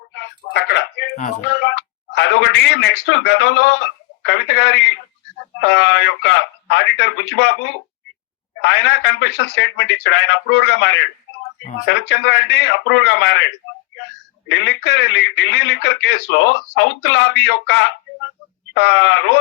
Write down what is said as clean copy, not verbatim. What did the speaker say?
అక్కడ. సార్. అదొకటి. నెక్స్ట్ గతంలో కవిత గారి యొక్క ఆడిటర్ బుచ్చిబాబు, ఆయన కన్ఫెషన్ స్టేట్మెంట్ ఇచ్చాడు, ఆయన అప్రూవర్ గా మారాడు. శరత్ చంద్రారెడ్డి అప్రూవర్ గా మారాడు. ఢిల్లీ లిక్కర్ కేసులో సౌత్ లాబీ యొక్క రోల్.